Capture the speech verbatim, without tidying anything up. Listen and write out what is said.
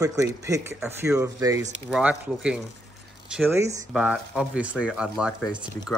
Quickly pick a few of these ripe looking chilies, but obviously I'd like these to be grown.